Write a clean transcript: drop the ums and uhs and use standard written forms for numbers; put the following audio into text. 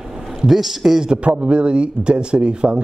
This is the probability density function.